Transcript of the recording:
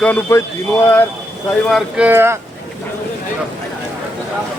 51 रुपये तीन वर साई मार्क.